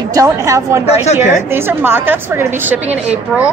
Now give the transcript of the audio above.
We don't have one right here. Okay. These are mock-ups. We're going to be shipping in April.